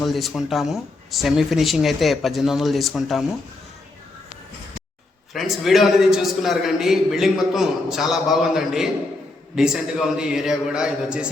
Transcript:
తీసుకుంటాము. Semi finishing అయితే 1800 తీసుకుంటాము. ఫ్రెండ్స్, వీడియో అనేది చూసుకున్నారు కండి. బిల్డింగ్ మొత్తం చాలా బాగుందండి, డీసెంట్గా ఉంది ఏరియా కూడా. ఇది వచ్చేసి.